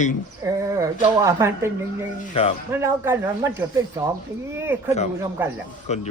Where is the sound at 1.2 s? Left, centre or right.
Centre.